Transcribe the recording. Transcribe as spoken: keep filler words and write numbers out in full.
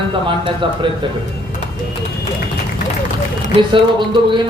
मांडण्याचा प्रयत्न करेन. मी सर्व बंधू भगिनी.